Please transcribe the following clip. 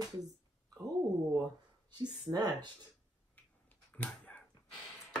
Oh, she's snatched. Not yet.